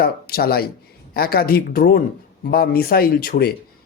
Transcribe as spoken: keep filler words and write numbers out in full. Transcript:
চালায়, একাধিক ড্রোন বা মিসাইল ছুড়ে।